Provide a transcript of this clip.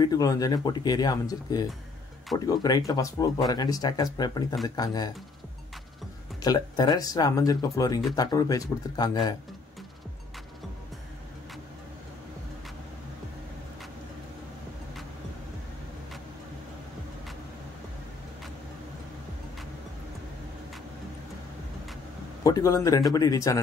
வீட்டுக்குள்ள வந்தோடனே portico area அமைஞ்சிருக்கு. போர்ட்டிகோக்கு ரைட்டில் ஃபஸ்ட் ஃப்ளோர் போகிறக்காண்டி ஸ்டேர்கேஸ் ப்ரே பண்ணி தந்திருக்காங்க. டெரஸில் அமைஞ்சிருக்க ஃப்ளோரிங்கு தட்டோடு பேஜ் கொடுத்துருக்காங்க. போர்ட்டிகோலேருந்து 2 படி ரீச் ஆன.